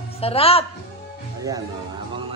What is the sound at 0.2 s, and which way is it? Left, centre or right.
Speech, centre.